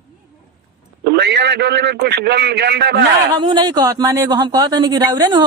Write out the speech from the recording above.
लैया में डोले में कुछ गंदा बा। ना, हमू नहीं कहत, माने एगो हम कहत नहीं कि राउरे न।